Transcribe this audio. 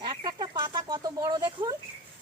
একটা একটা পাতা কত বড় দেখুন।